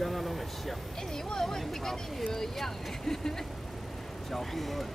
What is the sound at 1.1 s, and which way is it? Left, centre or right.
Vehicle, centre.